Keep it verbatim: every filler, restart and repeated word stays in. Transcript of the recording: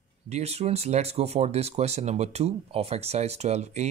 Dear students, let's go for this question number two of exercise twelve A.